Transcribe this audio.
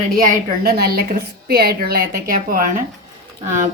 Ready ആയിട്ടുണ്ട്. നല്ല crispy ആയിട്ടുള്ള ഏത്തയ്ക്കാപ്പമാണ്.